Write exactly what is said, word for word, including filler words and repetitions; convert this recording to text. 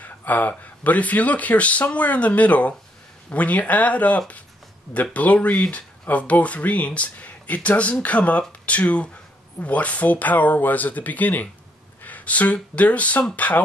Uh, but if you look here, somewhere in the middle, when you add up the blow reed of both reeds, it doesn't come up to what full power was at the beginning. So there's some power.